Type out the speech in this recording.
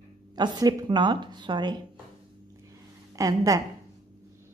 A slip knot, sorry, and then.